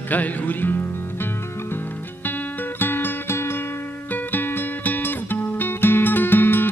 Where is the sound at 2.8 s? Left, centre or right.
Left.